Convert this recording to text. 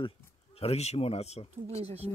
저렇게 심어놨어. 두 분이서.